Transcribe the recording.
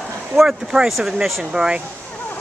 Worth the price of admission, boy.